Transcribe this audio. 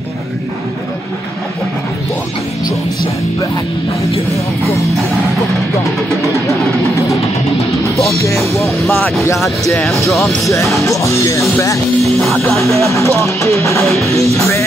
I want my fucking drum set back. You can all fucking fuck off. Fucking want my goddamn drum set fucking back. I goddamn fucking hate this band.